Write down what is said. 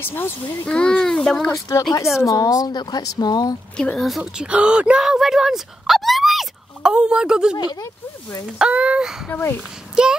It smells really good. Them ones They look quite small. They look quite small. Yeah, but those look too. Oh no, red ones! Oh, blueberries! Oh my god, there's Wait, are they blueberries? No, wait. Yeah.